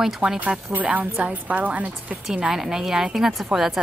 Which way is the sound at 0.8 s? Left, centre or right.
Right.